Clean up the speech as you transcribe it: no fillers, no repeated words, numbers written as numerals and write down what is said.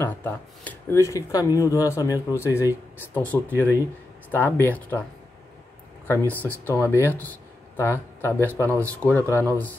Tá? Eu vejo que o caminho do relacionamento para vocês aí que estão solteiros aí está aberto, tá? Os caminhos estão abertos, tá? Tá aberto para novas escolhas, para novas.